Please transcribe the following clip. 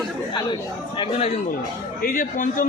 ভালো লেগেছে। একজন একজন বলুন, এই যে পঞ্চম।